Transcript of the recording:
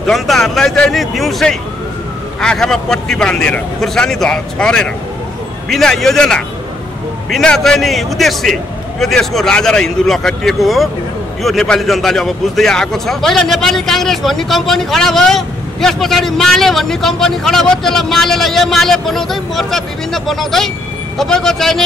जनताहरूलाई चाहिँ नि दिउँसै आँखामा पट्टी बाँधेर, खुर्सानी छरेर, बिना योजना, बिना चाहिँ नि उद्देश्य यो देशको राजा र हिन्दू लखटिएको हो। यो नेपाली जनताले अब बुझ्दै आएको छ। पहिला नेपाली काङ्ग्रेस भन्ने कम्पनी खडा भयो, त्यस पछाडि माले भन्ने कम्पनी खडा भयो। त्यसलाई मालेलाई एमाले बनाउँदै मोर्चा विभिन्न बनाउँदै तपाईँको चाहिने।